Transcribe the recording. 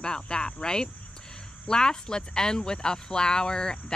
About that, right? Last, let's end with a flower.